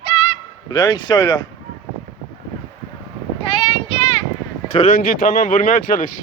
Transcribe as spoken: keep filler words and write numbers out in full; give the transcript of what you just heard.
Renk söyle. Turuncu. Turuncu, tamam, vurmaya çalış.